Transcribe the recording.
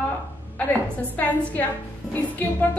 अरे सस्पेंस क्या, इसके ऊपर।